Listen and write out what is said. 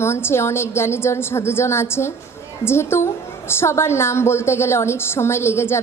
মঞ্চে অনেক জ্ঞানীজন সাধুজন আছে, যেহেতু সবার নাম বলতে গেলে অনেক সময় লেগে যাবে।